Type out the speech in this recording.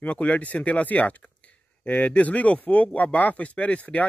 e uma colher de centela asiática. Desliga o fogo, abafa, espera esfriar.